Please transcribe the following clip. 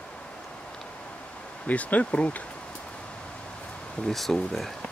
Лесной пруд. В лесу, да.